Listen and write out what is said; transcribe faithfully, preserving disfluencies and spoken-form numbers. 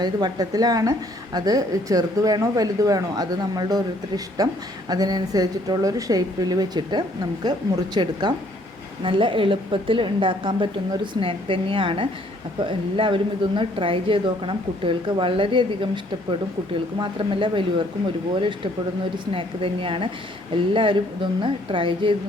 അതായത് വട്ടത്തിലാണ്. അത് ചെറുത് വേണോ വലുത് വേണോ അത് നമ്മളുടെ ഓരോരുത്തരുടെ ഇഷ്ടം. അതിനനുസരിച്ചിട്ടുള്ളൊരു ഷേപ്പിൽ വെച്ചിട്ട് നമുക്ക് മുറിച്ചെടുക്കാം. നല്ല എളുപ്പത്തിൽ ഉണ്ടാക്കാൻ പറ്റുന്ന ഒരു സ്നാക്ക് തന്നെയാണ്. അപ്പോൾ എല്ലാവരും ഇതൊന്ന് ട്രൈ ചെയ്ത് നോക്കണം. കുട്ടികൾക്ക് വളരെയധികം ഇഷ്ടപ്പെടും. കുട്ടികൾക്ക് മാത്രമല്ല വലിയവർക്കും ഒരുപോലെ ഇഷ്ടപ്പെടുന്ന ഒരു സ്നാക്ക് തന്നെയാണ്. എല്ലാവരും ഇതൊന്ന് ട്രൈ ചെയ്ത്.